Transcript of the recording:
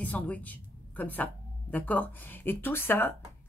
Sandwich, comme ça, d'accord? Et tout ça,